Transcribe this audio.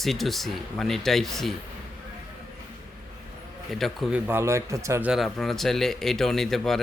C to C, মানে type C. এটা খুবই ভালো একটা চার্জার, আপনারা চাইলে এটাও নিতে পারেন।